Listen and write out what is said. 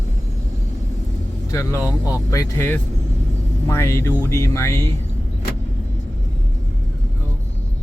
จะลองออกไป test ไมค์ดูดีไหม